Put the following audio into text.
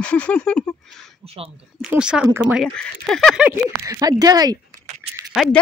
Ушанка. Ушанка моя. Отдай. Отдай.